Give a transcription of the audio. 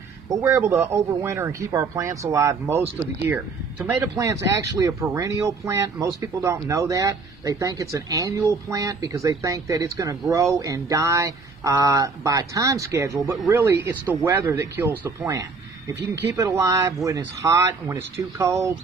But we're able to overwinter and keep our plants alive most of the year. Tomato plant's actually a perennial plant. Most people don't know that. They think it's an annual plant because they think that it's going to grow and die by time schedule, but really it's the weather that kills the plant. If you can keep it alive when it's hot and when it's too cold,